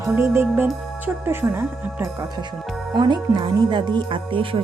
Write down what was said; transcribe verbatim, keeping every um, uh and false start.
তাহলেই দেখবেন ছোট্ট সোনা আপনার কথা শুনে। অনেক নানি দাদি আত্মীয়।